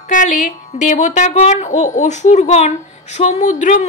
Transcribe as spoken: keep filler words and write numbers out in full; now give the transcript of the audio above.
কালে দেবতাগণ ও অসুরগণ সমুদ্র।